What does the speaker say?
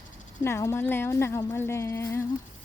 หนาวมาแล้ว หนาวมาแล้ว